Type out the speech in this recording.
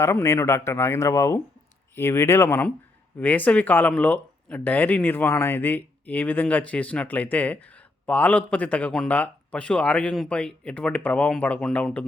నేను డాక్టర్ నాగేంద్రబాబు. ఈ వీడియోలో మనం వేసవి కాలంలో డైరీ నిర్వహణ అనేది ఏ విధంగా చేసినట్లయితే పాల ఉత్పత్తి తగ్గకుండా పశు ఆరోగ్యంపై ఎటువంటి ప్రభావం పడకుండా ఉంటుంది.